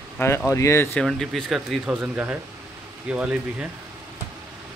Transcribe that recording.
है। और ये 70 पीस का 3000 का है। ये वाले भी हैं।